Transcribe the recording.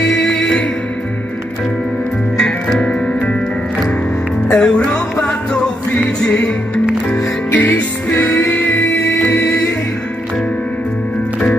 Europa to widzi i śpi.